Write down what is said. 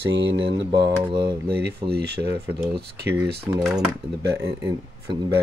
Scene in the ball of Lady Felicia, for those curious to know, in the back, from the back.